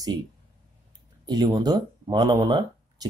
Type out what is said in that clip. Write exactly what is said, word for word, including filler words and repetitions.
ಇಲ್ಲಿ ಒಂದು ಮಾನವನ.